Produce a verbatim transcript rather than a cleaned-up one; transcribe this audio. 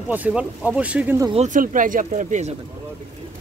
Possible. অবশ্যই কিন্তু wholesale প্রাইসে আপনারা পেয়ে যাবেন।